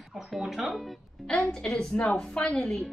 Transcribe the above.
of water. And it is now finally